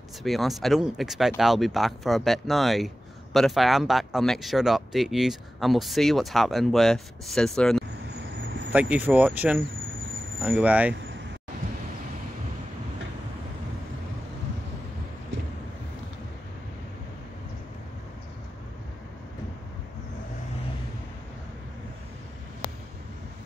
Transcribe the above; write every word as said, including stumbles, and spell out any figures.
To be honest, I don't expect I'll be back for a bit now. But if I am back, I'll make sure to update you and we'll see what's happened with Sizzler. Thank you for watching and goodbye.